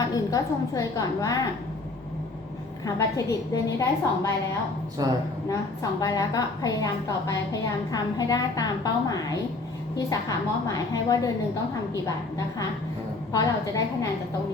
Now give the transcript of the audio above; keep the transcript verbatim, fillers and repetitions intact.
อนอื่นก็ชมเชยก่อนว่า หาบัตรเครดิตเดือนนี้ได้สองใบแล้ว ใช่ครับ นะสองใบแล้วก็พยายามต่อไปพยายามทำให้ได้ตามเป้าหมาย ที่สาขามอบหมายให้ว่าเดือนหนึ่งต้องทำกี่บัตรนะคะ อ่า เพราะเราจะได้คะแนนจากตรง